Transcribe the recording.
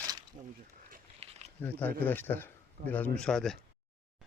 Olacak. Evet arkadaşlar, biraz müsaade.